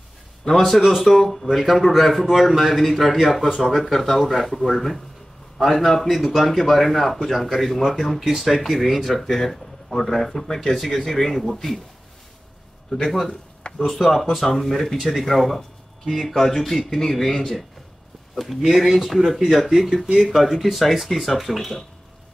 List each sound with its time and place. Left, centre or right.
0.5 s speech: centre
8.2 s speech: centre
9.0 s speech: centre
13.3 s a sound: left
13.8 s speech: centre
18.3 s a man's voice: centre